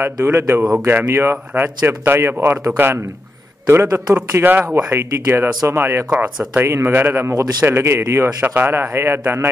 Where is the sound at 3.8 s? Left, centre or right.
Right.